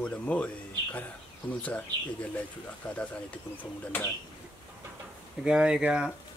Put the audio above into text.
Booda immoo karaa kunuunsa eegallaa jechuudha, akkaataa isaan itti kunuunfamuu danda'an. Egaa.